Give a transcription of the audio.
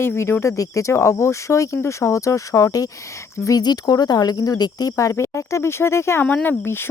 এই ভিডিওটা দেখতে চাও অবশ্যই কিন্তু সহচর শর্টে ভিজিট করো, তাহলে কিন্তু দেখতেই পারবে। একটা বিষয় দেখে আমার না ভীষণ।